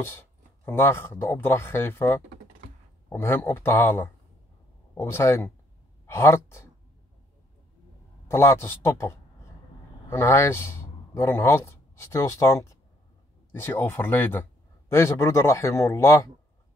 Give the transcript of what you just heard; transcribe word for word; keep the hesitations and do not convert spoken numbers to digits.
Vandaag de opdracht gegeven om hem op te halen. Om zijn hart te laten stoppen. En hij is door een hartstilstand is hij overleden. Deze broeder, rahimullah.